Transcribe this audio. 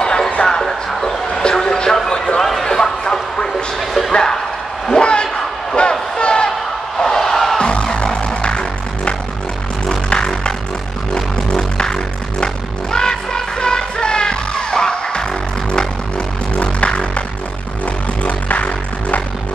Back down the tunnel till you choke on your own fucked up ribs. Now, wake the fuck up! Where's my sound check? Fuck!